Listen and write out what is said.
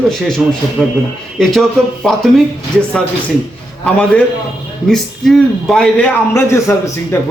সেই সমস্যা থাকবে না। এছাড়াও তো প্রাথমিক যে সার্ভিসিং, আমাদের মিস্ত্রির বাইরে আমরা যে সার্ভিসিংটা।